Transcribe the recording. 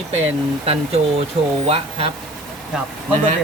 เป็นตันโจโชวะครับ ครับ นะฮะ